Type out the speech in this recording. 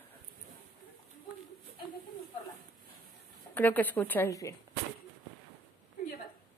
Creo que escucháis bien.